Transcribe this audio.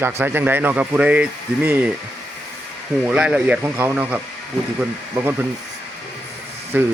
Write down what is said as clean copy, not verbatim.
จากไสจังใดเนาะครับ ผู้ใดที่มี ฮู้รายละเอียดของเขาเนาะครับ ผู้ที่เพิ่นบางคนเพิ่น ซื้อ